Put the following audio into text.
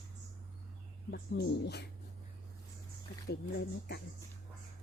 บักหมี่ ก็เต็มเลยเหมือนกั๋น